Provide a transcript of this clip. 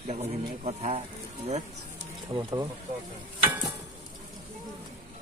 কথা। থামো থামো।